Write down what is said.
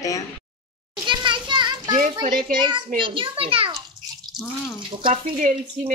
हैं। ये फर्क है इसमें और उसमें। वो काफी देर इसी में।